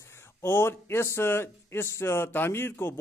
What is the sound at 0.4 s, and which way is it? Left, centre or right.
A man's voice, left.